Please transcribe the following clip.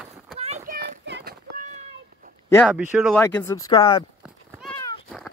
Like and subscribe. Yeah, be sure to like and subscribe. Yeah.